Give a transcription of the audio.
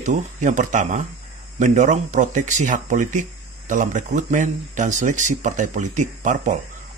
Itu yang pertama, mendorong proteksi hak politik dalam rekrutmen dan seleksi partai politik parpol.